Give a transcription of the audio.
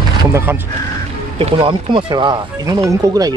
こんな感じ。で、このアミコマセは犬のうんこぐらい。